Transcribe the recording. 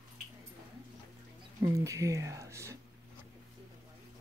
Yes.